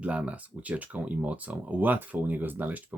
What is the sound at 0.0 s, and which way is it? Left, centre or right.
Speech, right.